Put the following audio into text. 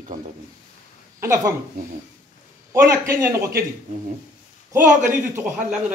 Anda famu. O na ke ɲa noxo ke di. Ho ho ga ni di toxo halla an ga na